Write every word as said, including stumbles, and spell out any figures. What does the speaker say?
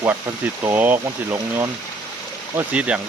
วดมันสิตกมันสิลงยนต์ โอ้ยสีแดง。